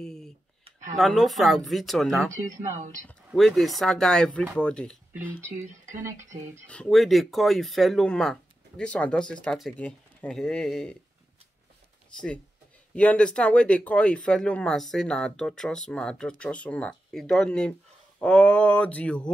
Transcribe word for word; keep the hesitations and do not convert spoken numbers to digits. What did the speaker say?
Na no Frank Victor now. Bluetooth mode. Wey dey saga everybody. Bluetooth connected. Wey dey call a fellow man. This one doesn't start again. Hey. See, you understand? Wey they call a fellow man say na adulterous man, adulterous woman. He don't name all the whole.